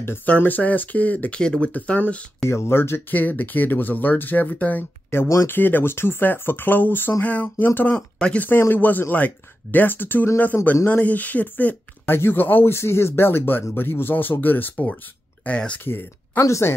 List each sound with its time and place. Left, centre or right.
0.0 s speech: left; by 2.2 s centre
2.4 s speech: left
5.1 s speech: left
8.2 s speech: centre
8.5 s speech: left
15.8 s speech: left